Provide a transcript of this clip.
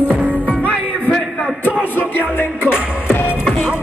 My event now, thousand girl link up.